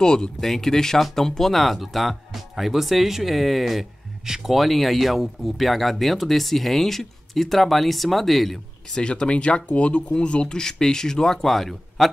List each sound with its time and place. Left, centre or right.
0.0 s speech: centre
8.8 s speech: left
10.5 s speech: centre